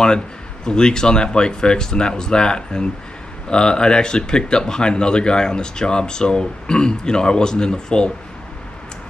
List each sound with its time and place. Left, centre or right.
0.7 s speech: centre